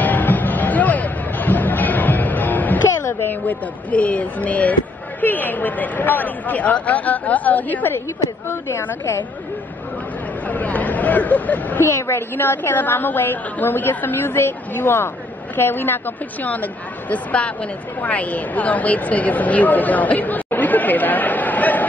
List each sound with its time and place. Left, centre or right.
0.0 s music: left
3.1 s a sound: left
3.4 s speech: left
10.5 s speech: left
11.8 s a woman's voice: left
16.4 s speech: left